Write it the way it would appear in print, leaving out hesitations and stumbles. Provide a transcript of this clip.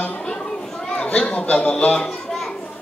الحكمة بتاعت الله.